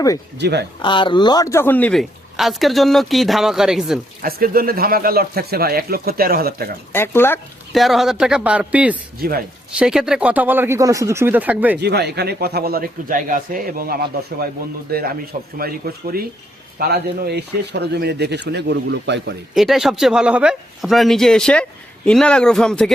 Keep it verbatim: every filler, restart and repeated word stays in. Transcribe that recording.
জি ভাই। আর লট যখন নিবে, আজকের জন্য কি ধামাকা রেখেছেন? আজকের জন্য ধামাকা লট থাকছে ভাই এক লক্ষ তেরো হাজার টাকা। এক লাখ তেরো হাজার টাকা পার পিস। জি ভাই। সেক্ষেত্রে কথা বলার কি কোনো সুযোগ সুবিধা থাকবে? জি ভাই, এখানে কথা বলার একটু জায়গা আছে এবং আমার দর্শক ভাই বন্ধুদের আমি সবসময় রিকোয়েস্ট করি, তারা যেন এসে সরজমিনে দেখে শুনে গরুগুলো ক্রয় করে। এটাই সবচেয়ে ভালো হবে, আপনারা নিজে এসে ইন্নাল আগ্রো ফার্ম থেকে।